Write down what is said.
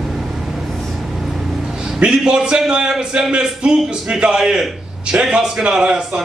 Պիտի փորձեն նաեւ ըսել մեզ՝ դուք սփիւռքահայեր չէք հասկնար Հայաստանի։